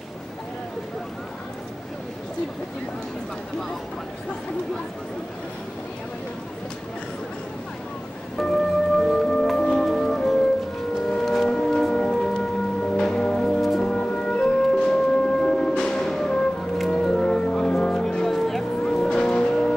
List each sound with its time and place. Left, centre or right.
8.4 s music: centre
11.1 s a sound: centre
11.9 s music: centre
13.6 s music: centre